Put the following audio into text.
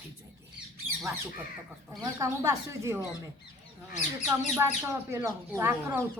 થઈ જાય કે વાતો કરતો કરતો. તમારે કમુ બાસુ જેવો અમે. એ કમુ બાદ તો પેલો આકરો હતો.